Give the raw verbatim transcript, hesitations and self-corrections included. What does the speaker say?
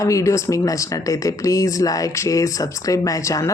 Videos మీకు నచ్చినట్టయితే please like, share, subscribe my channel.